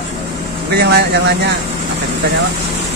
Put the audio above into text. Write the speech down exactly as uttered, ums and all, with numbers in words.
Mungkin yang lain, yang lainnya ada ditanya, Pak?